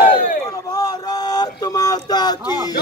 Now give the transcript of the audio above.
बोलो भारत माता की।